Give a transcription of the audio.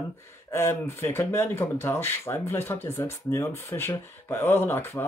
Ihr könnt mir in die Kommentare schreiben, vielleicht habt ihr selbst Neonfische bei euren Aquarien.